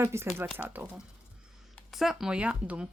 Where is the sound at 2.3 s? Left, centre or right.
Centre.